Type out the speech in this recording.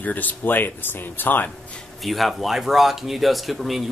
Your display at the same time. If you have live rock and you dose cupramine, you